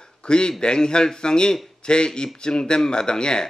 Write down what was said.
그의 냉혈성이 재입증된 마당에.